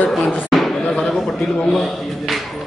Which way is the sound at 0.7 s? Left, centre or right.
Centre.